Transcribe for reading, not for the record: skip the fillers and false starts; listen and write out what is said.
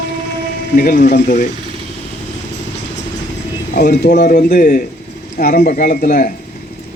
நிகழ்வு நடந்தது. அவர் தோழர் வந்து ஆரம்ப காலத்தில்.